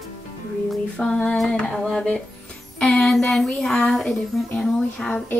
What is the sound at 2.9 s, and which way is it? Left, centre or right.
Speech, centre.